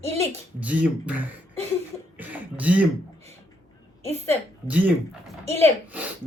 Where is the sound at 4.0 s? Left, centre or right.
Centre.